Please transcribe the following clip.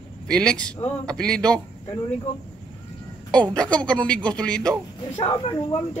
Felix? Oh. Apelido? Kanuniko. Oh, da ka mo kanunigos Toledo. Sama nung wam.